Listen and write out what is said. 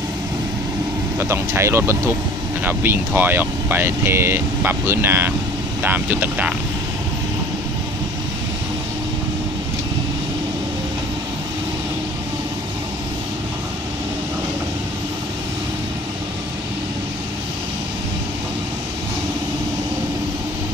ก็ต้องใช้รถบรรทุกนะครับวิ่งทอยออกไปเทปรับพื้นนาตามจุดต่างๆ